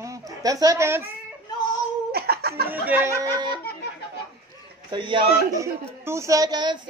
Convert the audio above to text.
10 seconds. No! Sige. Sayaw. 2 seconds.